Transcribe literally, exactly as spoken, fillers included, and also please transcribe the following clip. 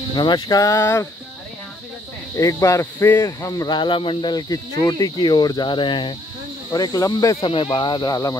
नमस्कार, एक बार फिर हम रालामंडल की चोटी की ओर जा रहे हैं और एक लंबे समय बाद राला।